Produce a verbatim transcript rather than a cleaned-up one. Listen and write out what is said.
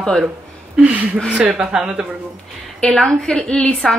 De luz. Se me pasa, no te preocupes. El ángel Lisan.